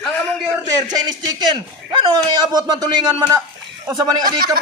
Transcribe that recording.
Ang among gi-order Chinese chicken. Ngano ang iabot man tulingan man na unsa man ning adika?